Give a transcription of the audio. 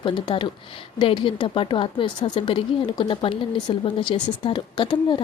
పొందుతారు. ధైర్యంతో పాటు ఆత్మవిశ్వాసం పెరిగి అనుకున్న పనులన్నీ సులభంగా చేసేస్తారు. గతంలో